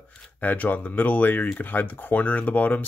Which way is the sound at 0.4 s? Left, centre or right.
Left.